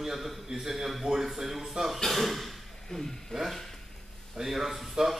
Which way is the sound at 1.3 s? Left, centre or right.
Centre.